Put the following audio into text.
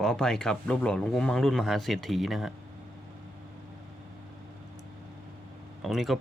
ขออภัยครับรูปหล่อหลวงปู่มั่งรุ่นมหาเศรษฐีนะฮะ ตรงนี้ก็